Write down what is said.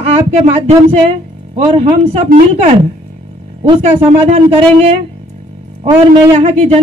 आपके माध्यम से और हम सब मिलकर उसका समाधान करेंगे। और मैं यहाँ की।